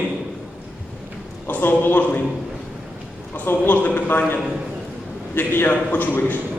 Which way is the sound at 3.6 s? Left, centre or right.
Left.